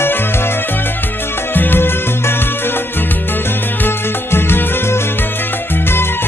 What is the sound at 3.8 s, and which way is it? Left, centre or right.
Music, left.